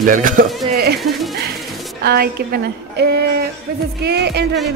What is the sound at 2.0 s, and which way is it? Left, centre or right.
Speech, right.